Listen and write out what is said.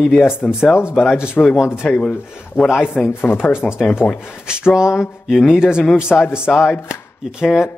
EVS themselves, but I just really wanted to tell you what I think from a personal standpoint. Strong, your knee doesn't move side to side. You can't.